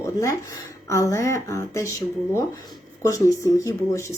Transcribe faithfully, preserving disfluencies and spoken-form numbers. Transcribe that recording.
Одне, але те, що було, в кожній сім'ї було щось.